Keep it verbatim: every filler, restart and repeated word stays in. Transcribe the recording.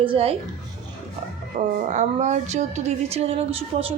যাই। আমার যেহেতু দিদির ছেলের জন্য কিছু পছন্দ।